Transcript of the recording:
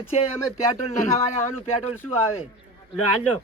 છે અમે પેટ્રોલ નખાવાના, આનું પેટ્રોલ શું આવે? લો હાલ લો.